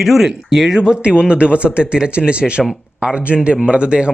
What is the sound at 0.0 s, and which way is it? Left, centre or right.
Speech, centre.